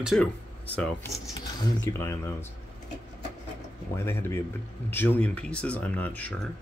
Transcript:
Too. So I'm gonna keep an eye on those. Why they had to be a bajillion pieces, I'm not sure.